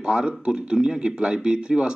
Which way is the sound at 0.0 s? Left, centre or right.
Right.